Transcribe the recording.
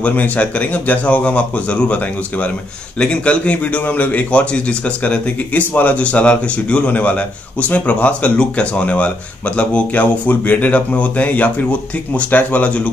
में शायद करेंगे। अब जैसा होगा हम आपको जरूर बताएंगे उसके बारे में। लेकिन कल कहीं वीडियो में हम लोग एक और चीज डिस्कस कर रहे थे कि इस वाला जो सलार का शेड्यूल होने वाला है उसमें प्रभास का लुक कैसा होने वाला है, मतलब वो क्या वो full bearded up में होते हैं या फिर वो थिक मुस्टैच वाला जो लुक।